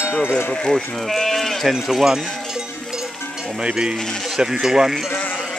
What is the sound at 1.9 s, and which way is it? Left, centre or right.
Speech, centre.